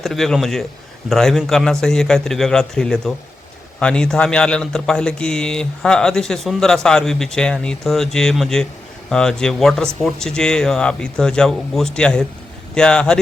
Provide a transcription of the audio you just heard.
काहीतरी वेगळं, म्हणजे ड्रायव्हिंग करण्याचाही काहीतरी वेगळा थ्रिल येतो. आणि इथं आम्ही आल्यानंतर पाहिलं की हा अतिशय सुंदर असा आरवी बीच आहे. आणि इथं जे म्हणजे जे वॉटर स्पोर्ट्सचे जे इथं ज्या गोष्टी आहेत त्या हरी.